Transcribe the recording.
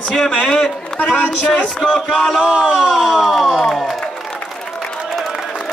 Insieme Francesco Calò.